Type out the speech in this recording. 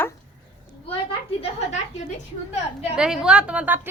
বুয়া দাঁতটি দেখো, দাঁতটি অনেক সুন্দর। দেখি বুয়া, তোমার দাঁত।